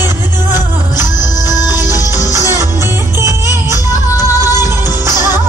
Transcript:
दो लाल नंद के लाल।